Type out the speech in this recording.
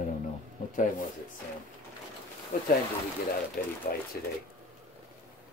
I don't know. What time was it, Sam? What time did we get out of Betty Bye today?